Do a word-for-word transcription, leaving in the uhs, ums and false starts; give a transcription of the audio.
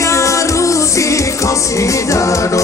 Rusi kosidano.